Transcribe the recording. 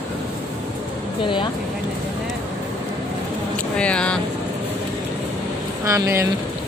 Oke ya. Ya. Amin.